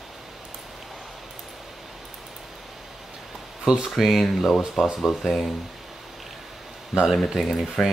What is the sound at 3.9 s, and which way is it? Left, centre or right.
Speech, centre.